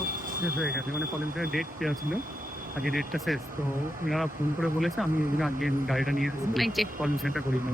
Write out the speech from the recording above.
শেষ হয়ে গেছে, মানে পলিউশনের ডেট দেওয়া ছিল, আজকে ডেটটা শেষ। তো ওনারা ফোন করে বলেছে, আমি ওই জন্য আজকে গাড়িটা নিয়ে এসেছি, পলিউশনটা করিয়ে নেবো।